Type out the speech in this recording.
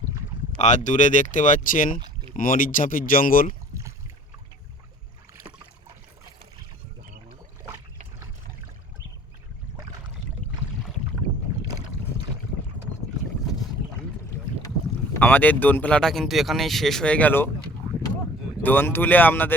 আর দূরে দেখতে পাচ্ছেন মরিচঝাঁপির জঙ্গল। আমাদের দোন ফেলাটা কিন্তু এখানেই শেষ হয়ে গেল। দোন তুলে আপনাদের।